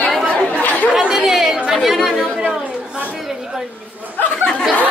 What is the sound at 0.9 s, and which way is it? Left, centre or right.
Chatter, centre.